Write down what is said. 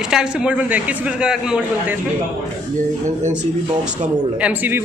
इस टाइप से मोल्ड बनते हैं। किस प्रकार के मोल्ड बनते हैं इसमें? ये MCB box का मोल्ड है। MCB।